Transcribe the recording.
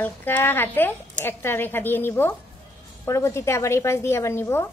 হালকা হাতে একটা রেখা দিয়ে নিব, পরবর্তীতে আবার এই পাশ দিয়ে আবার নিব।